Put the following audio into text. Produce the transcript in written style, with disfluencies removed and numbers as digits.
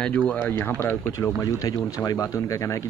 जो यहाँ पर कुछ लोग मौजूद थे, जो उनसे हमारी बात है, उनका कहना है कि।